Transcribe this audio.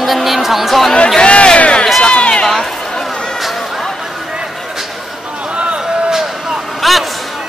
근님, 정선용님 경기 시작합니다.